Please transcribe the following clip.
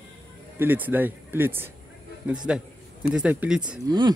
Pilits dai, pilits. Mintis dai, mintis dai, pilits.